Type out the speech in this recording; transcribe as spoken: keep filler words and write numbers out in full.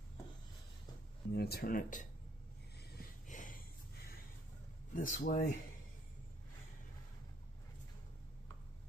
I'm gonna turn it this way.